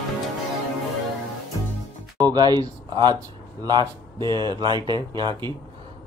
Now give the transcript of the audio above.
तो गाइस आज last day night है यहाँ की।